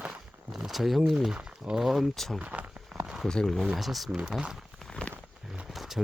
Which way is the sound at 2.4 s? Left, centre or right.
Right.